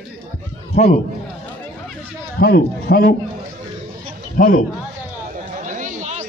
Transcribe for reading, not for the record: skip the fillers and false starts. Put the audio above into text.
Hello hello hello hello.